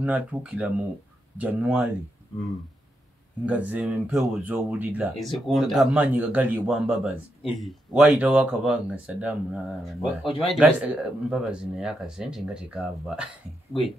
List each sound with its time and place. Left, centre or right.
0.0 s speech: centre
3.4 s speech: centre
10.2 s speech: left
10.5 s speech: centre